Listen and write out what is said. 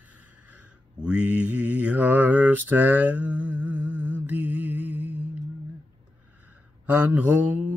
We are standing on holy.